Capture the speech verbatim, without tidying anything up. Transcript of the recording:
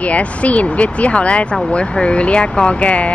嘢先，跟住之後咧就會去呢一個嘅。